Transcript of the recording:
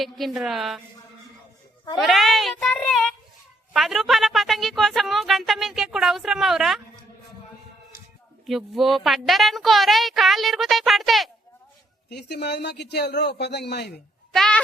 ఎక్కిండ్రా. ఒరేయ్, 10 రూపాయల పతంగి కోసము గంత మీదకి ఎక్కుడు అవసరం అవురా? ఎవ్వో పడ్డారనుకో రే, కాళ్ళు ఇరుగుతాయి పడితే. తీస్తే మాది మాకు ఇచ్చేయాలి రో పతంగి మా ఇది. తా.